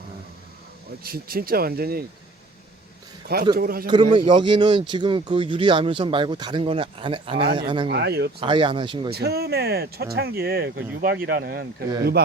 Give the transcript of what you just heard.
진짜 완전히 과학적으로 하셨네요. 그러면 여기는 지금 그 유리아미노산 말고 다른 거는 안 한 거, 아예 없어요. 아예 안 하신 거죠? 처음에 초창기에 그 유박이라는 그 예. 유박.